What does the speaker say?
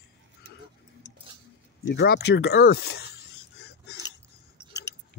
You dropped your earth.